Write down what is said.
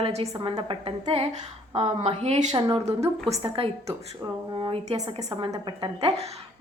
ಸಂಬಂಧಪಟ್ಟಂತೆ ಮಹೇಶ್ ಅನ್ನೋರ್ದೊಂದು ಪುಸ್ತಕ ಇತ್ತು ಇತಿಹಾಸಕ್ಕೆ ಸಂಬಂಧಪಟ್ಟಂತೆ.